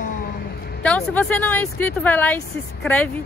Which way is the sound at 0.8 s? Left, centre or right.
Centre.